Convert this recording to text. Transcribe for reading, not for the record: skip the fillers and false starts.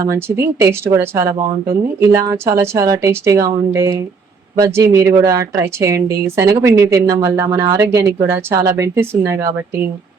మంచిది, టేస్ట్ కూడా చాలా బాగుంటుంది. ఇలా చాలా చాలా టేస్టీగా ఉండే బజ్జీ మీరు కూడా ట్రై చేయండి. శనగపిండి తినడం వల్ల మన ఆరోగ్యానికి కూడా చాలా బెనిఫిట్స్ ఉన్నాయి కాబట్టి.